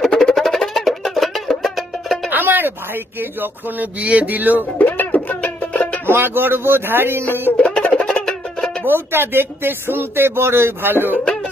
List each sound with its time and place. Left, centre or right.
0.1 s music: centre
2.3 s music: right
3.2 s speech: right
4.7 s music: left
6.0 s speech: right
7.5 s music: centre
8.8 s speech: right